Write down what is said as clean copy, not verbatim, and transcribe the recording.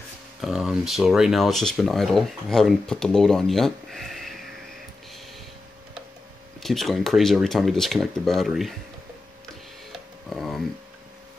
So right now it's just been idle. I haven't put the load on yet. It keeps going crazy every time I disconnect the battery.